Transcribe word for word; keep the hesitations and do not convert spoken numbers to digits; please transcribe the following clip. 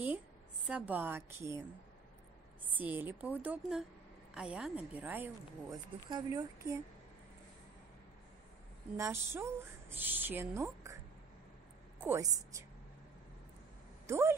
И собаки. Сели поудобно, а я набираю воздуха в легкие. Нашел щенок кость.